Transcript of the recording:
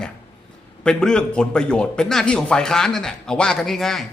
เป็นเรื่องผลประโยชน์เป็นหน้าที่ของฝ่ายค้านนั่นแหละเอาว่ากันง่ายๆ